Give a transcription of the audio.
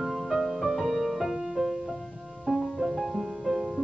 (no speech)